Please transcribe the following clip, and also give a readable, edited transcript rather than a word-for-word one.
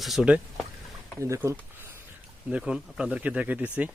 ছুটে। দেখুন দেখুন, আপনাদেরকে দেখাইতেছি।